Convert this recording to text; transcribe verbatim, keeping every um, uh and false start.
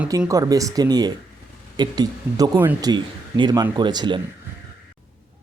রামকিঙ্কর বেজকে নিয়ে একটি ডকুমেন্টারি নির্মাণ করেছিলেন।